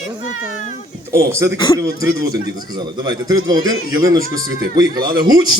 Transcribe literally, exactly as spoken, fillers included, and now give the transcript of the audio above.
О, все-таки три, два, один, діти сказали. Давайте, три, два, один, ялиночку світи. Поїхали, але гучно!